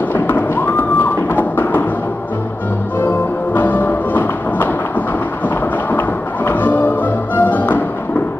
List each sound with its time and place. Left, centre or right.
0.1 s music: left
3.0 s music: left
5.9 s music: left